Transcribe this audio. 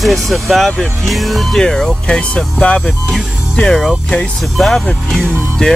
Survive if you dare. Okay, survive if you dare. Okay, survive if you dare.